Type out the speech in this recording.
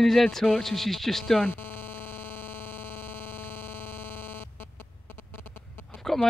His headtorch, which he's just done. I've got my